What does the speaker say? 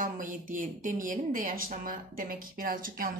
Yaşlanmayı diye demeyelim de yaşlanma demek birazcık yanlış.